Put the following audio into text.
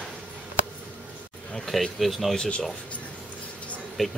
Okay, those noises off.